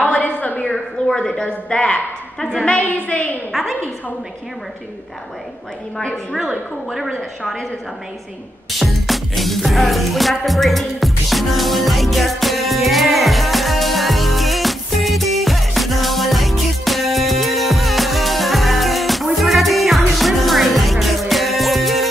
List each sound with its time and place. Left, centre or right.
0.0 s a sound: left
1.0 s a man's voice: centre
3.5 s a woman's voice: centre
8.7 s music: centre